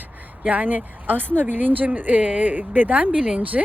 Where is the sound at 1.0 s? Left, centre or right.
Right.